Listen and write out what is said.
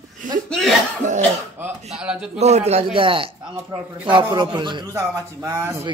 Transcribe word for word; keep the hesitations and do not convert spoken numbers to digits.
Oh, tak lanjut. Oh, dilanjut dah. Tak ngobrol bersama. Ngobrol Kita ngobrol dulu sama Mas Dimas.